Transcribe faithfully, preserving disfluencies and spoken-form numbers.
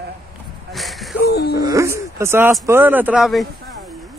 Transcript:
Tá só raspando a trava, hein?